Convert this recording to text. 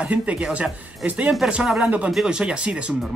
Que, o sea, estoy en persona hablando contigo y soy así de subnormal.